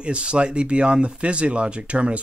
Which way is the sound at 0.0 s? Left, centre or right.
Right.